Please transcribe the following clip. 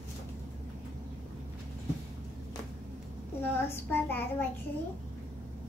No, spadare.